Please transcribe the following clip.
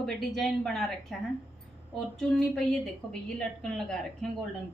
भाई डिजाइन बना रखा है। और चुन्नी पे ये देखो भाई, ये लटकन लगा रखे हैं गोल्डन।